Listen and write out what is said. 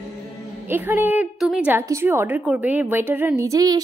এখানে তুমি যা কিছুই অর্ডার করবে, ওয়েটাররা নিজেই।